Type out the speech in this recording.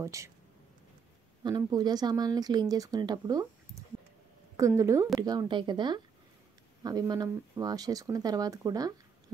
మనం పూజా సామాన్లు క్లీన్ చేసుకునేటప్పుడు కుందులు ఉంటాయి కదా, అవి మనం వాష్ చేసుకున్న తర్వాత కూడా.